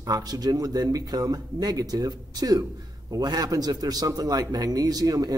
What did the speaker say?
Oxygen would then become negative 2. But what happens if there's something like magnesium